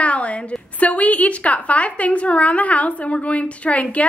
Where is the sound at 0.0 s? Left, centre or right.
Left.